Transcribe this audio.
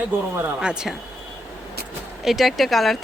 গরমের আরাম। আচ্ছা, এটা একটা কালার।